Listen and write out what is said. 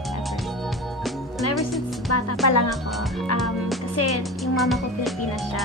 Ever. Ever since bata pa lang ako, kasi yung mama ko Pilipina siya.